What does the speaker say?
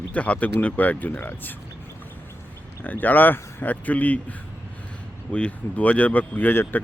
হাতে গুনে কয়েকজনের আছে, যারা অ্যাকচুয়ালি ওই 2000 বা 20,000 টাকা।